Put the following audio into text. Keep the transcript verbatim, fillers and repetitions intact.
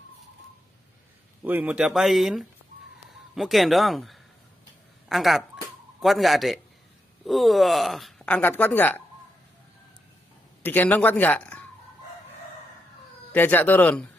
Wih, mau diapain? Mau gendong? Angkat. Kuat nggak, adek? Wah, angkat kuat nggak? Digendong kuat nggak? Diajak turun.